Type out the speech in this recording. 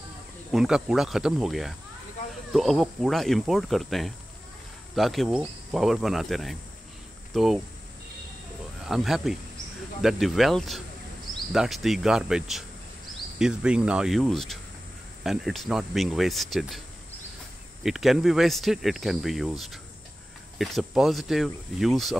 उनका कूड़ा ख़त्म हो गया है, तो अब वो कूड़ा इंपोर्ट करते हैं ताकि वो पावर बनाते रहें। तो I am happy that the wealth, that's the garbage, is being now used and it's not being wasted. It can be wasted, it can be used. It's a positive use.